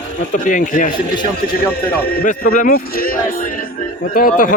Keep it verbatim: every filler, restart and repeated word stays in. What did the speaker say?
No to pięknie. osiemdziesiąty dziewiąty rok. Bez problemów? No to o to chodzi.